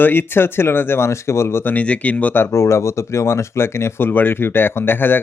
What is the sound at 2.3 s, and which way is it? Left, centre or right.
Speech, left.